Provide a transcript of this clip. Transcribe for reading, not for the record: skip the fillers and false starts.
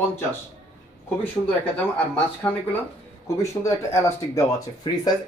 50। খুবই সুন্দর একটা জামা। আর মাঝখানে গুলো খুবই সুন্দর একটা এলাস্টিক দেওয়া আছে, ফ্রি সাইজ।